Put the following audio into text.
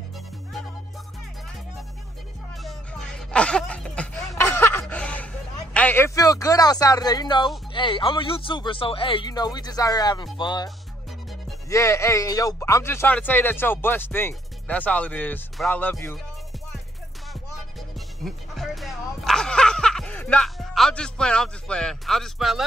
No, I'm just saying, I help you. You trying to like funny in front of me, like, but I Hey, it feel good outside of there, you know. Hey, I'm a YouTuber, so hey, you know, we just out here having fun. Yeah, hey, and yo, I'm just trying to tell you that your butt stink. That's all it is. But I love you. Why? Because my walk. I heard that all my life. Nah, I'm just playing. I'm just playing. I'm just playing.